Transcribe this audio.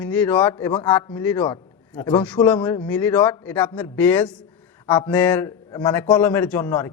মিলি rod এবং 8 মিলি rod এবং 16 মিলি rod, এটা আপনার বেজ আপনার মানে কলমের জন্য আর।